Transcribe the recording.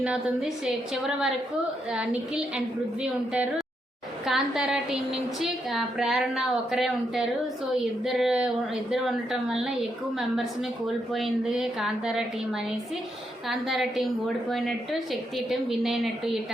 అవుతుంది. చివరి వరకు నిఖిల్ అండ్ పృథ్వీ ఉంటారు. కాంతారా టీం నుంచి ప్రేరణ ఒకరే ఉంటారు. సో ఇద్దరు ఉండటం వలన ఎక్కువ మెంబర్స్ని కోల్పోయింది కాంతారా టీం అనేసి కాంతారా టీం ఓడిపోయినట్టు, శక్తి టీం విన్ అయినట్టు. ఈ.